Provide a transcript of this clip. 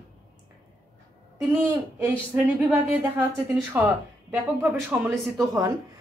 তিনি এই শ্রেণী বিভাগে দেখা যাচ্ছে তিনি ব্যাপকভাবে সমালোচিত হন।